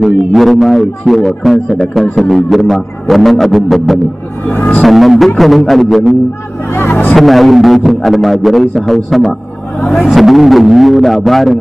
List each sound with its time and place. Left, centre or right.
0.0 s a man's voice: centre
4.5 s speech: left
4.8 s a man's voice: centre
6.7 s speech: left
7.2 s a man's voice: centre